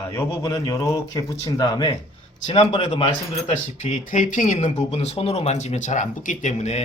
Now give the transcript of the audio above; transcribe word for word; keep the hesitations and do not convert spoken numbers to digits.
이 부분은 이렇게 붙인 다음에 지난번에도 말씀드렸다시피 테이핑 있는 부분은 손으로 만지면 잘 안 붙기 때문에.